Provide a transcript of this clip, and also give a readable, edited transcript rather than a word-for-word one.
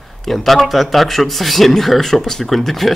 Нет, так что-то совсем нехорошо после конь d5.